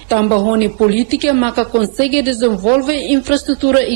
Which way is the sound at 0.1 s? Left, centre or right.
Left.